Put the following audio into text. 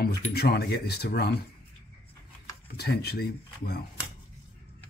We've been trying to get this to run. Potentially, well,